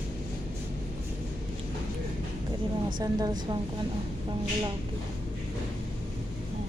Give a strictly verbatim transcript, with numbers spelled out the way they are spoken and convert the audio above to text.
Kani mga sandals pang kuan ah, pang lalaki.